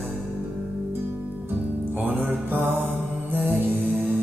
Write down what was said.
오늘 밤 내게.